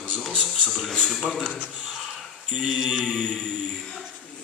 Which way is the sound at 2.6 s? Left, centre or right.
Centre.